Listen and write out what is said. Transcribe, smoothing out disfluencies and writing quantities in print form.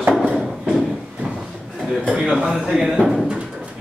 근데 우리가 사는 세계는.